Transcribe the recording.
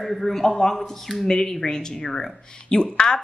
Your room along with the humidity range in your room. You